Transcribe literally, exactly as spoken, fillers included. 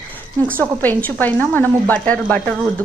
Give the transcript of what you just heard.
Next ఒక పెంచు పైన మనము బటర్ బటర్ రుద్దు.